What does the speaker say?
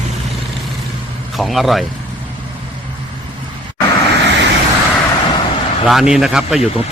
ของอร่อย ร้านนี้นะครับก็อยู่ตรง